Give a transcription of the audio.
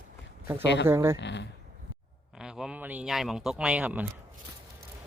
ทั้งสองเครื่องเลย ผมอันนี้ย้ายหมองตกไม้ครับมัน